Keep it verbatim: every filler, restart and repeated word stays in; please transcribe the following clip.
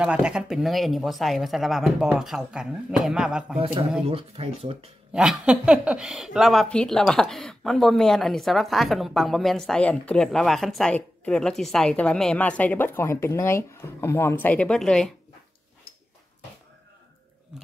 ลาวาแต่คันเป็นเนยอันนี้บ่ใส่ว่าซั่นลาวามันบ่เข้ากันแม่มาว่าขอให้เป็นเนย På norsk feil sort. ลาวาพิษลาวามันบ่แม่นอันนี้สำหรับทาขนมปังบ่แม่นใส่อันเกลือลาวาคันใส่เกลือแล้วสิใส่แต่ว่าแม่มาใส่ได้เบิดขอให้เป็นเนยหอมๆใส่ได้เบิดเลย